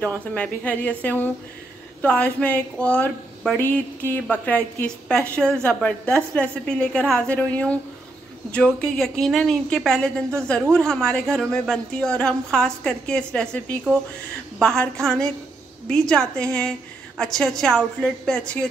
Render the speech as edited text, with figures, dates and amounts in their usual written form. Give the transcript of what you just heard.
से मैं भी खैरियत से हूँ। तो आज मैं एक और बड़ी ईद की, बकरा ईद की स्पेशल ज़बरदस्त रेसिपी लेकर हाज़िर हुई हूँ, जो कि यकीनन ईद के पहले दिन तो ज़रूर हमारे घरों में बनती है और हम ख़ास करके इस रेसिपी को बाहर खाने भी जाते हैं, अच्छे अच्छे आउटलेट पे अच्छी।